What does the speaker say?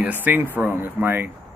To sing for them if my